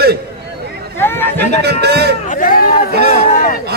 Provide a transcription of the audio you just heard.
ఎందుకంటే మన